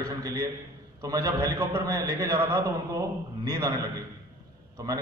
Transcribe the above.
के लिए। तो मैं जब हेलीकॉप्टर में लेके जा रहा था तो उनको नींद आने लगी, तो मैंने।